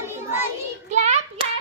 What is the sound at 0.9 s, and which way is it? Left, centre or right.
Hands, right.